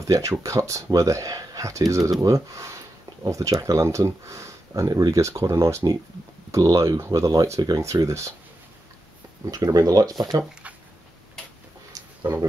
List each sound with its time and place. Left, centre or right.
0.0 s speech: right
6.5 s speech: right
7.0 s speech: right
9.5 s speech: right
11.9 s a sound: right